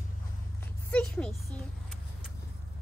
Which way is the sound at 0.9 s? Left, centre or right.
Centre.